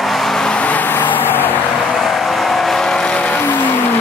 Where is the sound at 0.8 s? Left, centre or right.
Left.